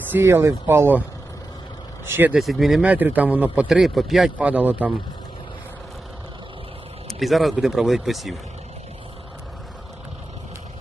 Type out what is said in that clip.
Сіяли, впало ще 10 мм, там воно по 3, по 5 падало там. І зараз будемо проводити посів.